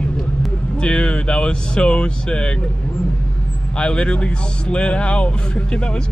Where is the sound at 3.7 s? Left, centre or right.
Left.